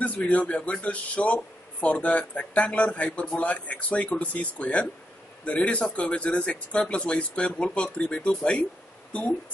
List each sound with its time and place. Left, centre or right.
0.0 s a man's voice: centre